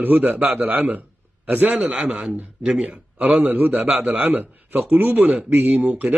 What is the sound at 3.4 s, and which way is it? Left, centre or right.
A man's voice, right.